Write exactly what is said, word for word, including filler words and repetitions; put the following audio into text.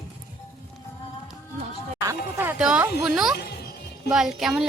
তো বুনু বল কেমন?